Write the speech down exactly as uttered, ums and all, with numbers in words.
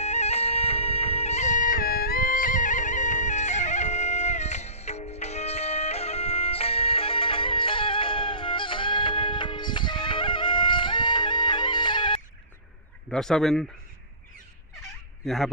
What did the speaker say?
दर्शकवृन्द, यहाँ।